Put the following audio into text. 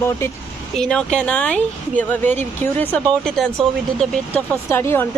About it. Enoch and I, we were very curious about it, and so we did a bit of a study on